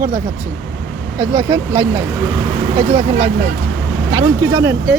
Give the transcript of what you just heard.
দেখাচ্ছি, এই যে দেখেন লাইন নাই, এই যে দেখেন লাইন নাই। কারণ কি জানেন? এই